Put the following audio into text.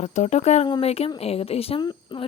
പുറത്തോട്ടൊക്കെ ഇറങ്ങുമ്പോഴേക്കും ഏകദേശം.